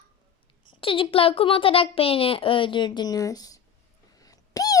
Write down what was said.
Çocuklar, kum atarak beni öldürdünüz.